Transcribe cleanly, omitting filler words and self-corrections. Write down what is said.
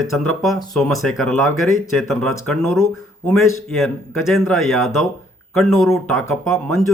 Chandrappa, Somashekhara Lavageri, Chetan Raj Kannur, Umesh N, Gajendra Yadav, Kannur Takappa, Manju.